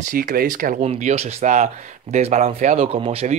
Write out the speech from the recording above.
Si creéis que algún dios está desbalanceado, como os he